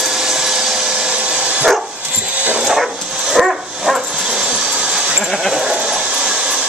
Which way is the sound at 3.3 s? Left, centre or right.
Centre.